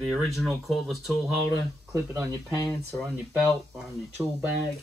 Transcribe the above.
The original cordless tool holder, clip it on your pants or on your belt or on your tool bag.